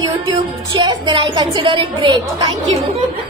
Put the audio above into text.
YouTube chef, then I consider it great. Thank you.